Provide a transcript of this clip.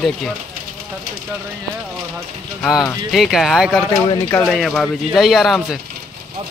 देखिए छत पे चढ़ रही है और हॉस्पिटल। हाँ ठीक है, हाय करते हुए निकल रही है भाभी जी, जाइए आराम से।